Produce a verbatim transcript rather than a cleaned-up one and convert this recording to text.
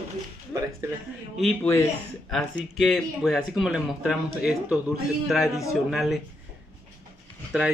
Para este lado. Y pues así que, pues así como les mostramos estos dulces tradicionales.